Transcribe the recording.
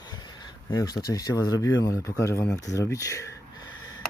Ja już to częściowo zrobiłem, ale pokażę Wam, jak to zrobić.